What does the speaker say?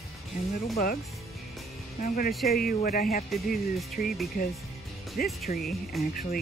And little bugs. I'm going to show you what I have to do to this tree because this tree actually